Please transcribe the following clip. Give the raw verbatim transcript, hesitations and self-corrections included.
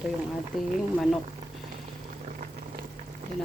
Ito yung ating manok. Yan.